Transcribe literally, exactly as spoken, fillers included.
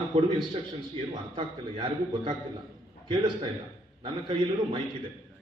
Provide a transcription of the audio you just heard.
ಕೊಡುವ ಇನ್ಸ್ಟ್ರಕ್ಷನ್ಸ್ ಏನು ಅರ್ಥ ಆಗ್ತಿಲ್ಲ, ಯಾರಿಗೂ ಗೊತ್ತಾಗ್ತಿಲ್ಲ, ಕೇಳಿಸ್ತಾ ಇಲ್ಲ. ನನ್ನ ಕೈಯಲ್ಲೂ ಮೈಕ್ ಇದೆ.